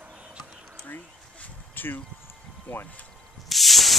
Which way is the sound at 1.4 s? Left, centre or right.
Left.